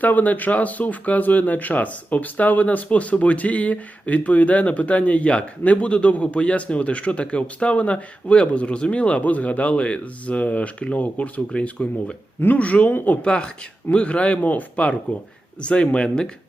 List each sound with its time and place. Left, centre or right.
0.0 s speech: left
12.4 s speech: left; by 16.3 s centre